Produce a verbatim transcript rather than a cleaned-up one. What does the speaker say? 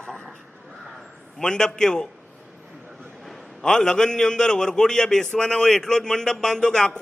મંડપ કેવો? હા, લગ્નની અંદર વરઘોડિયા બેસવાના હોય એટલો જ મંડપ બાંધો કે આખો?